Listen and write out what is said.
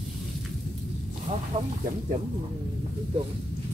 Nó phóng chậm chậm cuối cùng.